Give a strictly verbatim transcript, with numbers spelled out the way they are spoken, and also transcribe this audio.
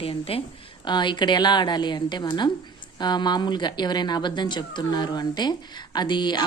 అంటే ఇక్కడ ఎలా ఆడాలి అంటే మనం మామూలుగా ఎవరైనా అబద్ధం చెప్తున్నారు అంటే అది.